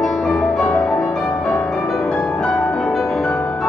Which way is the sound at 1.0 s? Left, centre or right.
Centre.